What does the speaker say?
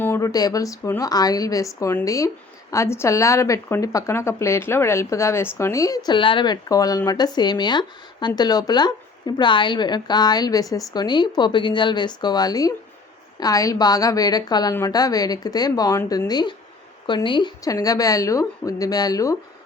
3 table spoon oil వేసుకోండి. అది చల్లారబెట్టుకోండి. పక్కన ఒక ప్లేట్లో వెడల్పుగా వేసుకొని చల్లారబెట్టుకోవాలన్నమాట సేమియా. అంత లోపల ఇప్పుడు ఆయిల్ వేసేసుకొని పోపు గింజలు వేసుకోవాలి. ఆయిల్ బాగా వేడెక్కాలన్నమాట. వేడెక్కితే బాగుంటుంది. కొన్ని శనగబ్యాళ్ళు, ఉద్దిబ్యాళ్ళు.